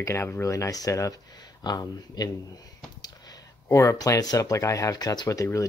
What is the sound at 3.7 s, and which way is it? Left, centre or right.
Speech, left.